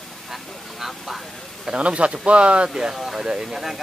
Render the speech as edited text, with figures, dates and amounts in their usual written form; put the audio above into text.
Anu mengapa? Kadang-kadang bisa cepat ya pada ini.